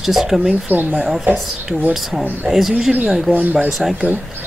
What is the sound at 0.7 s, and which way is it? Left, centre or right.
Speech, right.